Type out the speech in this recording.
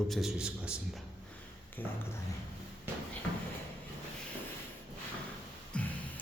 없앨 수 있을 것 같습니다. 깨끗하게.